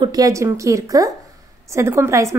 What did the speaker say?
குட்டியாக ஜிம்கி இருக்குது. ஸோ இதுக்கும் ப்ரைஸ்.